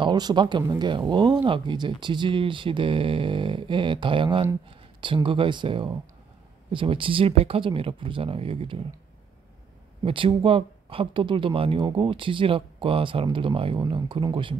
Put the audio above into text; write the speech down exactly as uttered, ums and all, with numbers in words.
나올 수밖에 없는 게 워낙 이제 지질 시대에 다양한 증거가 있어요. 그래서 뭐 지질 백화점이라 부르잖아요, 여기를. 뭐 지구과학 학도들도 많이 오고 지질학과 사람들도 많이 오는 그런 곳입니다.